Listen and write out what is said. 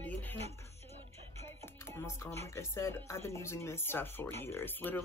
Indian hemp. Almost gone, like I said. I've been using this stuff for years. Literally.